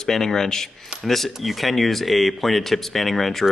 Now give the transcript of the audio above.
Spanning wrench. And this, you can use a pointed tip spanning wrench or